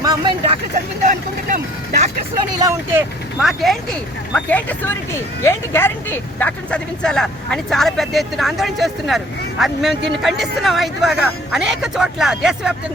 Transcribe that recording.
మా అమ్మాయిని డాక్టర్ చదివిందాం అనుకుంటున్నాం. డాక్టర్స్లోని ఇలా ఉంటే మాకేంటి షూరిటీ, ఏంటి గ్యారంటీ, డాక్టర్ చదివించాలా అని చాలా పెద్ద ఎత్తున ఆందోళన చేస్తున్నారు. అది మేము దీన్ని ఖండిస్తున్నాం. ఐద్వాగా అనేక చోట్ల దేశవ్యాప్తంగా.